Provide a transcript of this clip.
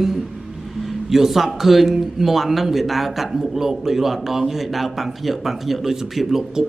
យល់សពឃើញមន់ហ្នឹងវាដើរកាត់មុខលោកដូចរាល់ដងហើយដើរប៉ាំងខ្ញើប៉ាំងខ្ញើដូចសភាពលោកគប់។